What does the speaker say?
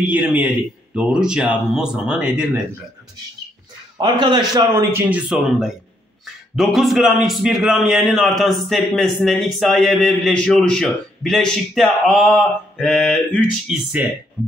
27. Doğru cevabım o zaman Edirne'dir arkadaşlar. Arkadaşlar 12. sorumdayım. 9 gram X 1 gram Y'nin artansız tepkimesinden X, A, Y, B bileşiği oluşuyor. Bileşikte A 3 ise